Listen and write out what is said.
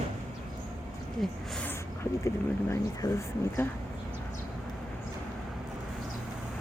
네, 허리들이 물 많이 젖었습니다.